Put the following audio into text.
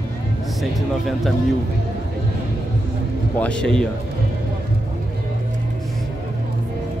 190 mil. Porsche aí, ó.